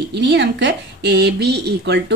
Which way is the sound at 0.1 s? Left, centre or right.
Right.